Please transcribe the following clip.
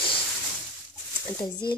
Это зелень.